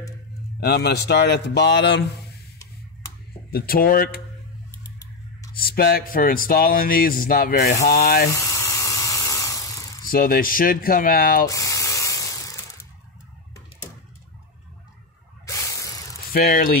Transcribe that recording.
And I'm going to start at the bottom. The torque spec for installing these is not very high, so they should come out fairly